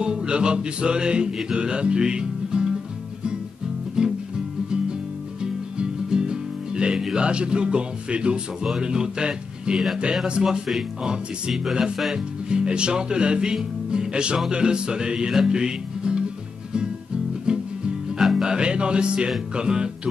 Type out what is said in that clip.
Le roc du soleil et de la pluie. Les nuages tout gonflés d'eau survolent nos têtes, et la terre assoiffée anticipe la fête. Elle chante la vie, elle chante le soleil et la pluie. Apparaît dans le ciel comme un tout.